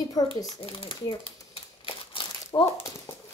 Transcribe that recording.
Purpose thing right here. Well,